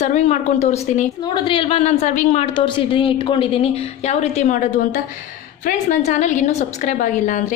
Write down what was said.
Serving ಮಾಡ್ಕೊಂಡು ತೋರಿಸ್ತೀನಿ. ನೋಡಿದ್ರಿ ಅಲ್ವಾ, ನಾನು ಸರ್ವಿಂಗ್ ಮಾಡಿ ತೋರಿಸಿದ್ದೀನಿ, ಇಟ್ಕೊಂಡಿದ್ದೀನಿ ಯಾವ ರೀತಿ ಮಾಡೋದು ಅಂತ. ಫ್ರೆಂಡ್ಸ್, ನನ್ನ ಚಾನಲ್ಗೆ ಇನ್ನೂ ಸಬ್ಸ್ಕ್ರೈಬ್ ಆಗಿಲ್ಲ ಅಂದರೆ.